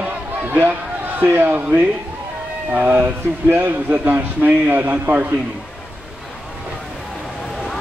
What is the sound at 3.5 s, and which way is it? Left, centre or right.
A man's voice, right.